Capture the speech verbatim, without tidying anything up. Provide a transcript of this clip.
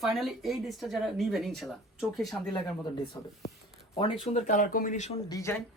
Finally এই ড্রেসটা যারা নিবেন ইনশাল্লাহ চোখে শান্তি লাগার মতো ড্রেস হবে। অনেক সুন্দর colour combination, design.